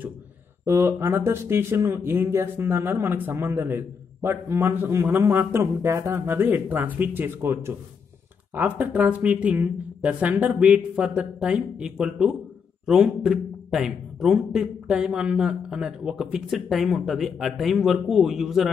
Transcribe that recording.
Another station ఏం చేస్తుంది అన్నది మనకు సంబంధం లేదు, బట్ మనం మాత్రం డేటా అన్నది ట్రాన్స్మిట్ చేసుకోవచ్చు. After transmitting, the sender wait for the time equal to round trip time. Round trip time అన్న ఒక ఫిక్స్డ్ టైం ఉంటుంది. ఆ టైం వరకు యూజర్.